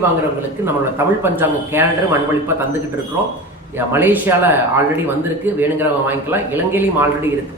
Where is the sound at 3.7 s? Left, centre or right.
Centre.